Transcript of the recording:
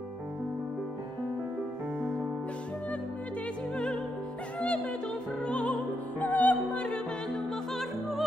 J'aime tes yeux, j'aime ton front, oh ma rebelle, ma.